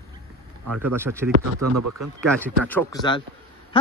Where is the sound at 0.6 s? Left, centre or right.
Right.